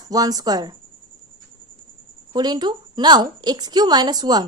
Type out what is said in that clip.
1 square whole into now x cube minus 1.